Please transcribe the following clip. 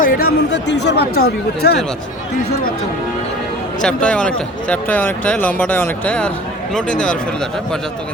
এটা মনে করেন 300-র বাচ্চা হবে, বুঝছেন? 300-র বাচ্চা। 300-র বাচ্চা হবে। চ্যাপটাই অনেকটা, চ্যাপটাই অনেকটাই, লম্বাটাই অনেকটাই, আর লোড নিতে পারবে শরীরটা পর্যাপ্ত।